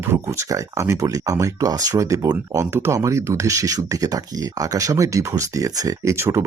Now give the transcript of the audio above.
ভ্রু কুঁচকায়। আমি বলি, আমায় একটু আশ্রয় দে বোন, অন্তত আমার এই দুধের শিশুর দিকে তাকিয়ে। আকাশ আমায় ডিভোর্স দিয়েছে। এই ছোট।